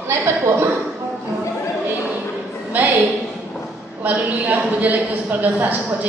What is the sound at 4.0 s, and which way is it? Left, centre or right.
Speech, right.